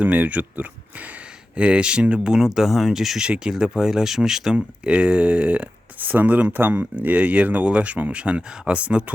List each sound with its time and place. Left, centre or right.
0.0 s speech: right
1.5 s speech: right; by 3.2 s centre
3.2 s speech: centre
4.5 s speech: right